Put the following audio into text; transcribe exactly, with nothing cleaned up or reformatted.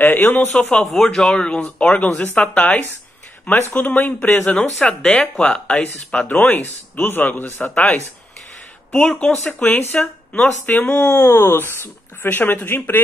É, eu não sou a favor de órgãos, órgãos estatais, mas quando uma empresa não se adequa a esses padrões dos órgãos estatais, por consequência, nós temos fechamento de empresa.